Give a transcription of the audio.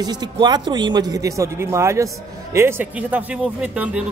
Existem 4 ímãs de retenção de limalhas. Esse aqui já estava se movimentando dentro do